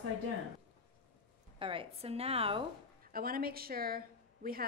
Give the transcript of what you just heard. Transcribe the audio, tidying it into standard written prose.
Upside down. All right, so now I want to make sure we have